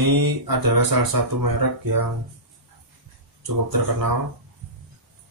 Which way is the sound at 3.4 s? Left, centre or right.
Right.